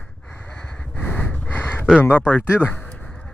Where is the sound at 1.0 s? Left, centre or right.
Left.